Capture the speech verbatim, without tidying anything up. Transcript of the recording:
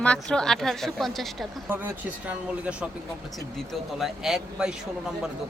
মাত্র আঠারোশো পঞ্চাশ টাকা। হবে হচ্ছে ইস্টার্ন মল্লিকা শপিং কমপ্লেক্সের দ্বিতীয় তলায় এক বাই ষোলো নম্বর দোকান।